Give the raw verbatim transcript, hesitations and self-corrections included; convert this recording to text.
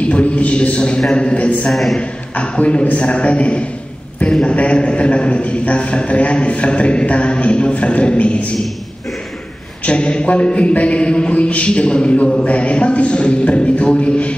I politici che sono in grado di pensare a quello che sarà bene per la terra e per la collettività fra tre anni, fra trent'anni e non fra tre mesi? Cioè, qual è il bene che non coincide con il loro bene? Quanti sono gli imprenditori?